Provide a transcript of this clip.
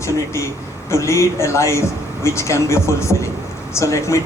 Opportunity to lead a life which can be fulfilling. So let me